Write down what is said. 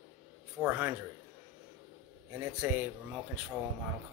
400, and it's a remote control model.